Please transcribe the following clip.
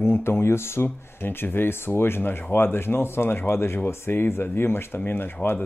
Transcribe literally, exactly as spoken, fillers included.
Perguntam isso. A gente vê isso hoje nas rodas, não só nas rodas de vocês ali, mas também nas rodas.